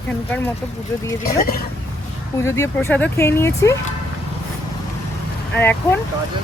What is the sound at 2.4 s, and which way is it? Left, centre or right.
Speech, centre.